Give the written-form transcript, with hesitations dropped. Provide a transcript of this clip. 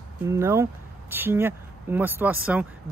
Não tinha uma situação.